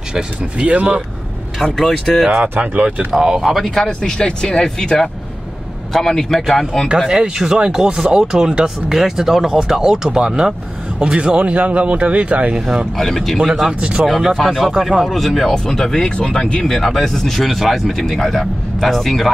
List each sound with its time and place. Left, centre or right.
0.1 s speech: right
1.6 s speech: centre
2.6 s speech: right
3.1 s speech: centre
3.8 s speech: centre
7.1 s speech: centre
12.9 s speech: centre
13.4 s speech: centre
14.5 s speech: centre
15.0 s speech: centre
16.6 s speech: centre